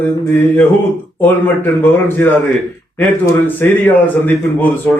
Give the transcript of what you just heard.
யஹூத் Olmert என்பவர் செய்கிறாரு. நேற்று ஒரு செய்தியாளர் சந்திப்பின் போது.